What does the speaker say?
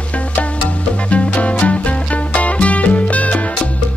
(no speech)